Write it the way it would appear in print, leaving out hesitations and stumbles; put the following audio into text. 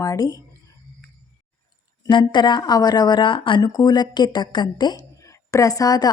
ಮಾಡಿ ನಂತರ ಅವರವರ ಅನುಕೂಲಕ್ಕೆ ತಕ್ಕಂತೆ ಪ್ರಸಾದ.